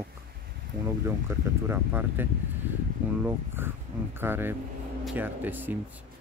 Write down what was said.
Un loc de o încărcătură aparte, un loc în care chiar te simți.